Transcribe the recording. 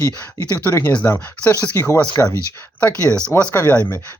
I tych, których nie znam. Chcę wszystkich ułaskawić. Tak jest, ułaskawiajmy.